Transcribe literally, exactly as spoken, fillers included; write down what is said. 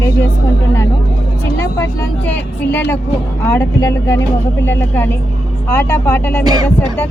తెలియజేసుకుంటున్నాను. చిన్నప్పటి నుంచే పిల్లలకు, ఆడపిల్లలకు కానీ మగపిల్లలకు కానీ ఆట పాటల మీద శ్రద్ధ.